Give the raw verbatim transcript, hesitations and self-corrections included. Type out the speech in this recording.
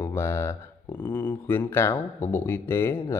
Và cũng khuyến cáo của Bộ Y tế là.